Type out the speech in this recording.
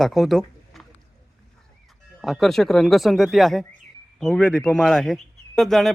दाखवतो. आकर्षक रंगसंगती आहे, भव्य दीपमाळ आहे. जाण्या.